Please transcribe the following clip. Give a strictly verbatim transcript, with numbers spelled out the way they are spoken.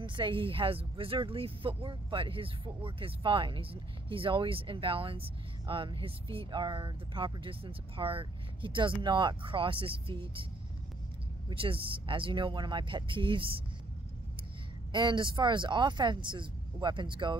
Say he has wizardly footwork, but his footwork is fine. He's, he's always in balance. Um, his feet are the proper distance apart. He does not cross his feet, which is, as you know, one of my pet peeves. And as far as offensive weapons go,